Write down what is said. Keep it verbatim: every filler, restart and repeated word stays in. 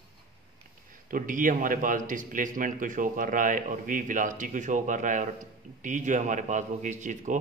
तो डी हमारे पास डिस्प्लेसमेंट को शो कर रहा है और we velocity को शो कर रहा है और टी जो है हमारे पास वो किस चीज़ को।